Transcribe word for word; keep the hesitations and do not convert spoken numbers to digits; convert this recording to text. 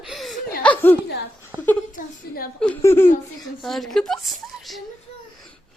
Su yap, su yap. Lütfen su yap. Allah rızası için su yap. Arkadaşlar.